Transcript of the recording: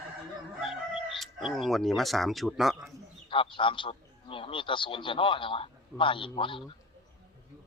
โอ้ งวดนี้มาสามชุดเนาะ ครับ สามชุด มีแต่ศูนย์แท้เนาะ จังว่า มาอีกบ่